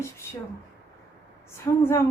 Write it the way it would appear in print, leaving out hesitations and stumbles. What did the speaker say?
십시오. 상상.